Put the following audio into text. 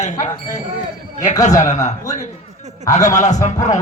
एकच झालं ना. बोल. अगं, मला संपूर्ण.